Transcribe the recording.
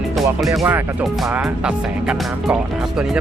ตัวเขาเรียกว่ากระจกฟ้าตัดแสงกันน้ำเกาะนะครับ ตัวนี้จะ